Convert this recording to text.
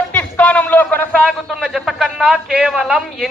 మొదటి స్థానంలో కొనసాగుతున్న జత కన్నా కేవలం